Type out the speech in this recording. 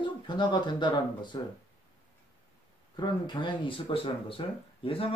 변화가 된다라는 것을, 그런 경향이 있을 것이라는 것을 예상.